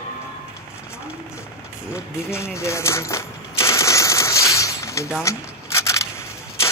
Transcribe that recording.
वो दिखाई नहीं दे रहा था। ये डाउन।